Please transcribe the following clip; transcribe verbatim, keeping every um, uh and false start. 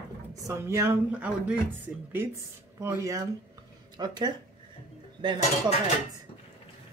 Some yam, I will do it in bits, pour yam, okay? Then I cover it.